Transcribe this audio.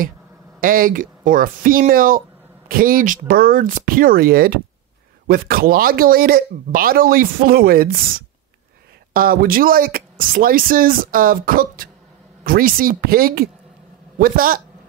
Egg or a female caged bird's period with coagulated bodily fluids. Would you like slices of cooked greasy pig with that?